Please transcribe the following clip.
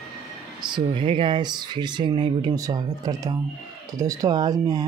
सो hey guys, फिर से एक नई वीडियो में स्वागत करता हूं। तो दोस्तों आज मैं।